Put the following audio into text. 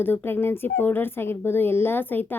Pregnancy powders ಆಗಿರ್ಬೋದು, ಎಲ್ಲ ಸಹಿತ.